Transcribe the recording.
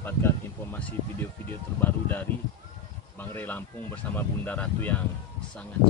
Dapatkan informasi video-video terbaru dari Bang Rey Lampung bersama Bunda Ratu yang sangat.